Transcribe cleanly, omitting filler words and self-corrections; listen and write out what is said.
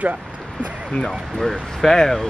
Dropped. No, we're fell.